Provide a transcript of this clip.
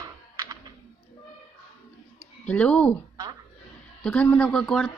Hello. Daghan man ako kag kwarta.